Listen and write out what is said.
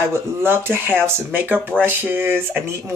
I would love to have some makeup brushes. I need more.